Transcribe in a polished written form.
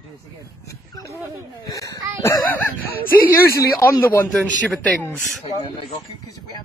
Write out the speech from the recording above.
See, usually I'm the one doing stupid things.